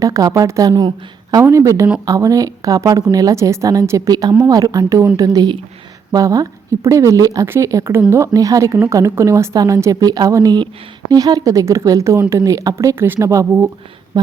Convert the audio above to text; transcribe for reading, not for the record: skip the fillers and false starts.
కాపాడుతాను, అవని బిడ్డను అవనే కాపాడుకునేలా చేస్తానని చెప్పి అమ్మవారు అంటూ ఉంటుంది. బావా ఇప్పుడే వెళ్ళి అక్షయ్ ఎక్కడుందో నిహారికను కనుక్కొని వస్తానని చెప్పి అవని నిహారిక దగ్గరకు వెళ్తూ ఉంటుంది. అప్పుడే కృష్ణబాబు,